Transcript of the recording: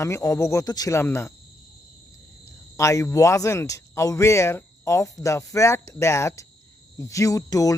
আমি অবগত ছিলাম না। I wasn't aware of the fact that you told.